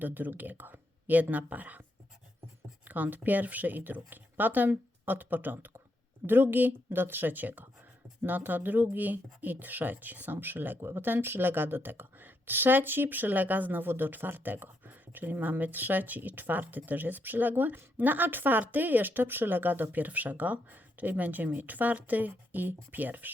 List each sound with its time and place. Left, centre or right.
0.0 s speech: right
2.8 s speech: right